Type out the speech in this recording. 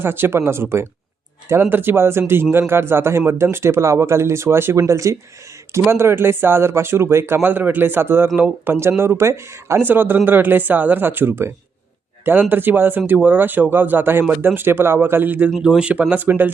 750 रुपये. त्यानंतरची बाजार समिती हिंगणघाट जात आहे मध्यम स्टेपल आवक आलेली 1600 क्विंटलची. किमान दर भेटले 6500 रुपये, कमाल दर भेटले 7995 रुपये आणि सर्वात दर भेटले 6700 रुपये. त्यानंतरची बाजार समिती वरोरा शेवगाव जात आहे मध्यम स्टेपल आवक आलेली 250 क्विंटल.